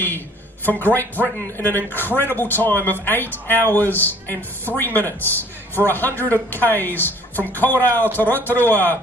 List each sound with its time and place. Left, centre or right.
0.7 s speech: left